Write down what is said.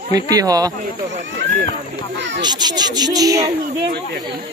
Mipi ho.